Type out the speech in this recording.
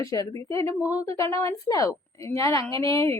നിങ്ങൾക്ക് എന്റെ മുഖമൊക്കെ കണ്ടാൽ മനസ്സിലാവും ഞാൻ അങ്ങനെ.